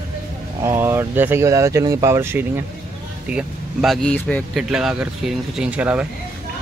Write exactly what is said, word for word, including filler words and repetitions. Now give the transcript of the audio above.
और जैसे कि बताता चलूँ, ये पावर स्टीयरिंग है, ठीक है। बाकी इस पर किट लगा कर स्टीयरिंग से चेंज करा हुआ है।